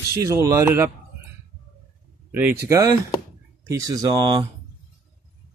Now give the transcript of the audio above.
She's all loaded up, ready to go. Pieces are